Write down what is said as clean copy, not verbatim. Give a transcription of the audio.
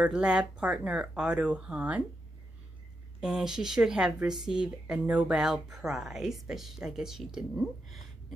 Lab partner Otto Hahn. And she should have received a Nobel Prize, but I guess she didn't.